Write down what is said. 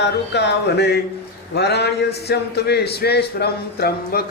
દારુકાવને વારાણસ્યં તુ વિશ્વેશ્વરમ. ત્રંબક.